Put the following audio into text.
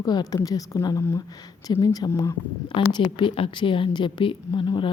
అర్థం చేసుకున్నానమ్మా, క్షమించమ్మా అని చెప్పి అక్షయ అని చెప్పి మనవరాలు.